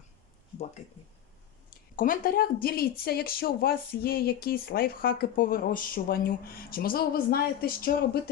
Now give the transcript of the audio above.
Блакитні. В коментарях діліться, якщо у вас є якісь лайфхаки по вирощуванню, чи, можливо, ви знаєте, що робити.